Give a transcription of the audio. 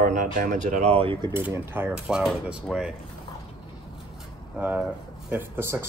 Not damage it at all, you could do the entire flower this way. If the